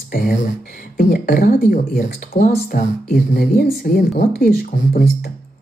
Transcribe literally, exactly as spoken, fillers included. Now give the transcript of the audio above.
Spēle. Viņa radioierakstu klāstā ir ne viens vien latviešu komponista.